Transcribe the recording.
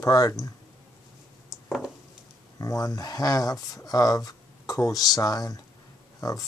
Pardon, 1/2 of cosine of